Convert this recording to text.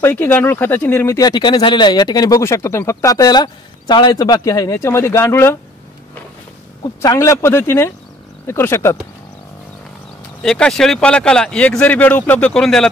पैकी गांडूळ खताची निर्मिती या ठिकाणी झालेली आहे. या ठिकाणी बघू शकता तुम्ही, फक्त आता याला चाळायचं बाकी आहे. याच्यामध्ये गांडूळ खूप चांगल्या पद्धतीने हे करू शकतात. एका शेळी पालकाला एक जरी बेड उपलब्ध करून द्यायला.